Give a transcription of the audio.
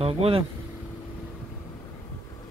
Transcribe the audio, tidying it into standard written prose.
Года.